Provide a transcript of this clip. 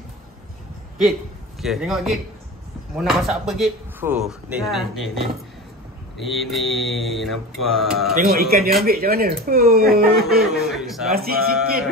Git. Okay. Tengok Git. Mau nak masak apa Git? Fuh, ni. Ini nampak. Tengok ikan dia ambil macam mana. Nasi sikit.